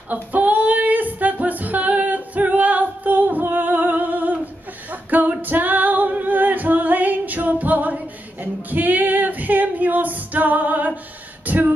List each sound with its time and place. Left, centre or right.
0.1 s female singing: right
4.9 s music: right
5.4 s female singing: right
11.4 s a sound: right